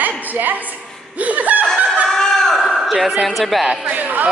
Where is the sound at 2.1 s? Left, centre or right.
Centre.